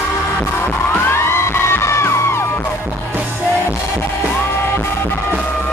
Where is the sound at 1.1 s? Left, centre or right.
Left.